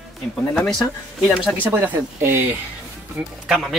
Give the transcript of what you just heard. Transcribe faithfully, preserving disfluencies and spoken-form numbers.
En poner la mesa, y la mesa aquí se podría hacer eh, cama mesa.